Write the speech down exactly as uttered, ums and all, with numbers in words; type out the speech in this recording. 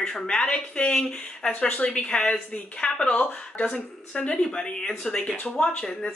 Traumatic thing, especially because the Capitol doesn't send anybody, and so they get to watch it, and it's